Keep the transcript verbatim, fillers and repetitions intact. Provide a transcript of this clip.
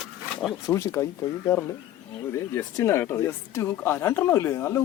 സൂക്ഷിച്ച്, കൈ കൈ കയറല്ലേ. ജസ്റ്റിനാ കേട്ടോ. Just hook. ആ, രണ്ടെണ്ണം ഇല്ലേ? നല്ല.